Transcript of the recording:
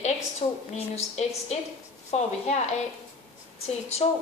X2 minus x1 får vi heraf T2.